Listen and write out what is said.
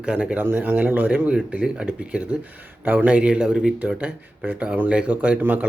വിൽക്കാനൊക്കെ അന്ന് അങ്ങനെയുള്ളവരെയും വീട്ടിൽ അടുപ്പിക്കരുത്. ടൗൺ ഏരിയയിൽ അവർ വിറ്റോട്ടെ, പക്ഷേ ടൗണിലേക്കൊക്കെ ആയിട്ട് മക്കളെ.